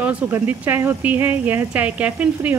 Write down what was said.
और सुगंधित चाय होती है। यह चाय कैफीन फ्री।